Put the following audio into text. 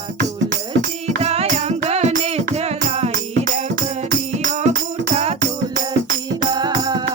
तुलसी दा अंगने च लाई रखदी, ओ बूह्टा तुलसी दा।